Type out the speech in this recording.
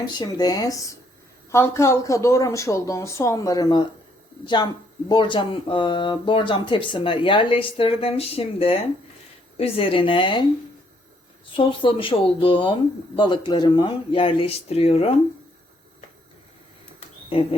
Şimdi halka halka doğramış olduğum soğanlarımı borcam tepsime yerleştirdim. Şimdi üzerine soslamış olduğum balıklarımı yerleştiriyorum. Evet.